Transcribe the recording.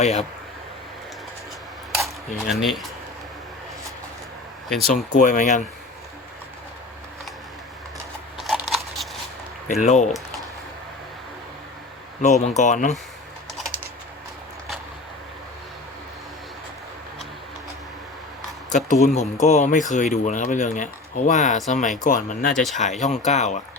ครับ นี่อันนี้ เป็นทรงกลวยเหมือนกัน เป็นโล่มังกรมั้ง การ์ตูนผมก็ไม่เคยดูนะครับเรื่องนี้เพราะว่าสมัยก่อนมันน่าจะฉายช่อง9อ่ะ